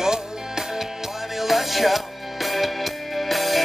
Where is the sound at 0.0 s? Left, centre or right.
Centre.